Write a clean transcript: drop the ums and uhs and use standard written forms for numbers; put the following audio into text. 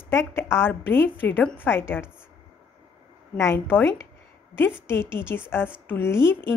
Respect our brave freedom fighters. 9 point. This day teaches us to live in